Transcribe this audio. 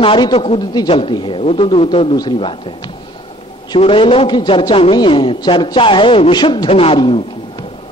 नारी तो कूदती चलती है, वो तो दूसरी बात है। चुड़ैलों की चर्चा नहीं है, चर्चा है विशुद्ध नारियों की।